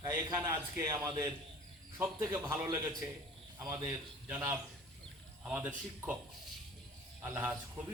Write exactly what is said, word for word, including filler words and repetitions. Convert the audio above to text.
তাই এখানে আজকে আমাদের সব থেকে ভালো লেগেছে আমাদের জনাব, আমাদের শিক্ষক আলহাজ খবির।